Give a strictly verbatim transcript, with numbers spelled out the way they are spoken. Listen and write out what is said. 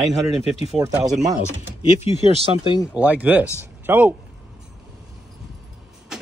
nine hundred fifty-four thousand miles. If you hear something like this, Chavo.